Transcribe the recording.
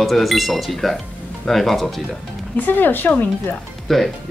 这个是手机袋，让你放手机的。你是不是有绣名字啊？对。